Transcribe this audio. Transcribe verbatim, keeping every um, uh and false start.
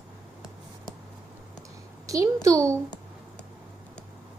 কিন্তু।